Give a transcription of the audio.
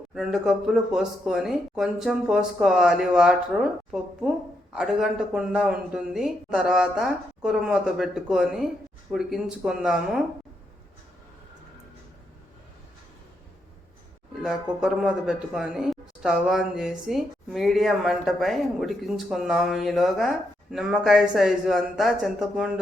2 కప్పులు పోసుకొని కొంచెం పోసుకోవాలి వాటరు. పప్పు అడుగంటకుండా ఉంటుంది. తర్వాత కుక్కర్ మూత పెట్టుకొని ఉడికించుకుందాము. ఇలా కుక్కర్ మూత పెట్టుకొని స్టవ్ ఆన్ చేసి మీడియం మంటపై ఉడికించుకుందాము. ఈలోగా నిమ్మకాయ సైజు అంతా చింతపండు.